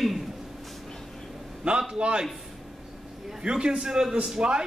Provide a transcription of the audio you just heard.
Not life. If you consider this life,